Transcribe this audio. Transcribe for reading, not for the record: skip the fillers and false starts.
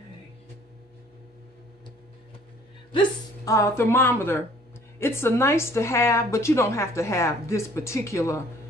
This thermometer, it's a nice to have, but you don't have to have this particular